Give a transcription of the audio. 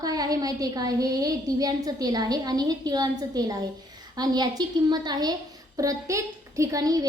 काय आहे माहिती आहे का? हे हे दिव्यांचं तेल आहे आणि हे तिळांचं तेल आहे आणि याची किंमत आहे प्रत्येक ठिकाणी.